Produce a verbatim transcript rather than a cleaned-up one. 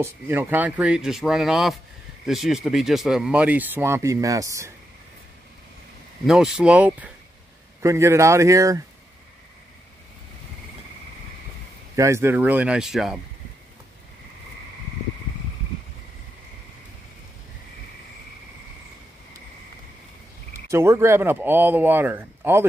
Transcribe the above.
You know, concrete just running off. This used to be just a muddy, swampy mess. No slope. Couldn't get it out of here. Guys did a really nice job. So we're grabbing up all the water. All the